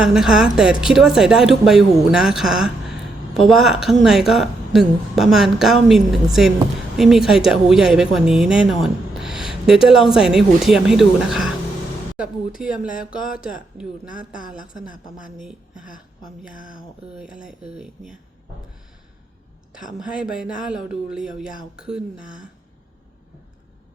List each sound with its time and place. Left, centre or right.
0.0 s speech: centre
12.5 s speech: centre
15.4 s a woman's voice: centre
16.6 s speech: left
17.2 s speech: centre
20.4 s speech: centre